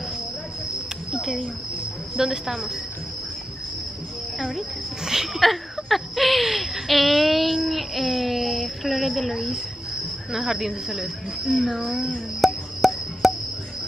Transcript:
¿Y qué digo? ¿Dónde estamos? ¿Ahorita? Sí. En Flores de Loíza. No es Jardín de Celeste. No.